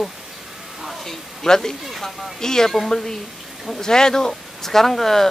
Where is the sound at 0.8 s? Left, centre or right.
Centre.